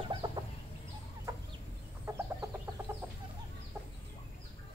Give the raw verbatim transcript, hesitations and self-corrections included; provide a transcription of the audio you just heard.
(no speech)